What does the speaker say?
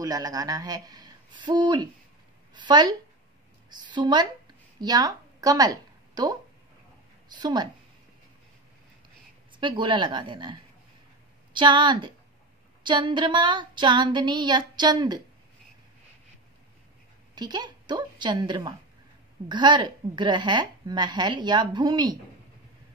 गोला लगाना है। फूल, फल, सुमन या कमल, तो सुमन, इस पे गोला लगा देना है। चांद, चंद्रमा, चांदनी या चंद, ठीक है, तो चंद्रमा। घर, ग्रह, महल या भूमि।